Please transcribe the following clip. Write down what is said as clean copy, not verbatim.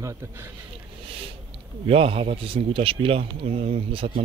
Hatte. Ja, Håvard ist ein guter Spieler und das hat man